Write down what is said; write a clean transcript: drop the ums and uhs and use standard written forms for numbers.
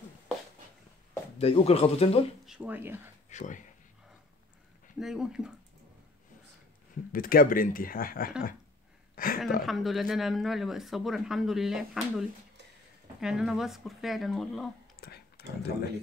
ضايقوك الخطوتين دول؟ شوية. شوية. ضايقوني بقى. بتكبري انت. أنا الحمد لله، ده أنا من النوع اللي بقى الصبور، الحمد لله الحمد لله، يعني أنا بصبر فعلا والله. الحمد لله.